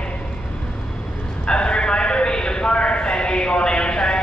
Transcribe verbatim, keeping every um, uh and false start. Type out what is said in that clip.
As a reminder, we depart San Diego on Amtrak.